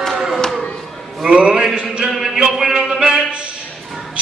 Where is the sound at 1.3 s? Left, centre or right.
Right.